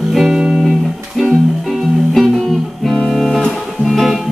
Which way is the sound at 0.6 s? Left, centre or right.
Centre.